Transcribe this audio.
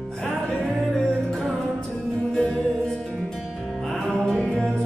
How did it come to this? I only